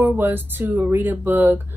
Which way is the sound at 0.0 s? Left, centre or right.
Right.